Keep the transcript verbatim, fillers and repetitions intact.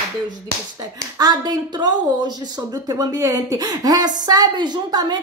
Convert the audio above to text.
Deus de mistério, adentrou hoje sobre o teu ambiente. Recebe juntamente.